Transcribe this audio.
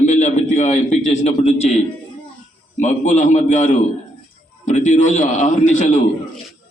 MLA అభ్యర్థిగా ఎంపిక చేసినప్పటి నుంచి మక్బూల్ అహ్మద్ గారు ప్రతిరోజు అహర్నిశలు.